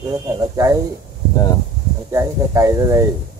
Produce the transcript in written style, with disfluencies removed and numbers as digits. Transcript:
Trước này nó cháy nè, nó cháy cái cây đó đi.